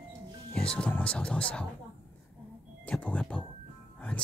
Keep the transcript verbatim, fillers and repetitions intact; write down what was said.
耶穌同我手拖手，一步一步向。